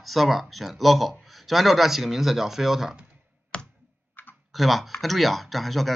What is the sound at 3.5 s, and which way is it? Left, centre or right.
Clicking, centre.